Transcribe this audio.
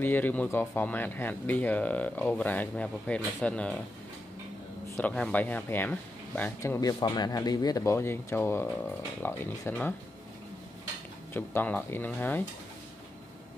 ឬមួយក៏ format hard disk overwrite សម្រាប់ប្រភេទម៉ាស៊ីនស្រុក5855បាទអញ្ចឹងរបៀប format hard disk វាដំបូងយើងចូល login នេះសិនមកចូលប៊ូតុង login ហ្នឹងហើយ។